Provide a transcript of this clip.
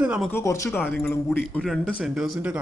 നമുക്ക് കുറച്ച് കാര്യങ്ങളും കൂടി, ഒരു രണ്ട് സെന്റേഴ്സിന്റെ.